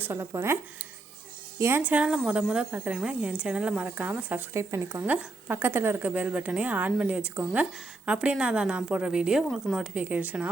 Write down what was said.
சொல்ல போகிறேன். என் சேனலை முத முத பார்க்குறீங்கன்னா என் சேனலை மறக்காமல் சப்ஸ்கிரைப் பண்ணிக்கோங்க. பக்கத்தில் இருக்க பெல் பட்டனையும் ஆன் பண்ணி வச்சுக்கோங்க. அப்படின்னா தான் நான் போடுற வீடியோ உங்களுக்கு நோட்டிஃபிகேஷனாக.